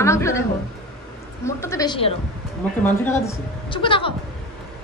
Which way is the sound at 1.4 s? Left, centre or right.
Centre.